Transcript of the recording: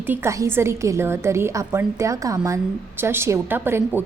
किती काही जरी केलं तरी आपण त्या कामांच्या शेवटापर्यंत.